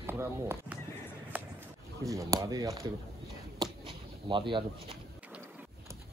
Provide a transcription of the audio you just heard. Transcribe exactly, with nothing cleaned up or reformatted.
これはもう日々の間でやってる。間でやる。